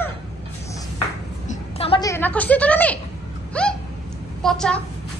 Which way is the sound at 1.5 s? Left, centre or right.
Centre.